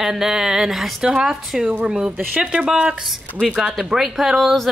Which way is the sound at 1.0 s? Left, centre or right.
Right.